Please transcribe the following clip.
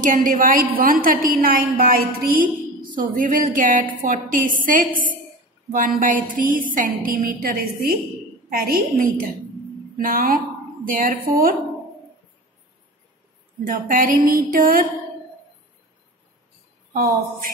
We can divide 139 by 3. So we will get 46 1 by 3 centimeter is the perimeter. Now therefore the perimeter of